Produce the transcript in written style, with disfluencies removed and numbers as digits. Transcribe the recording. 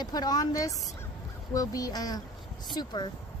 I put on this will be a super.